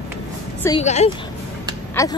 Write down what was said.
So you guys, I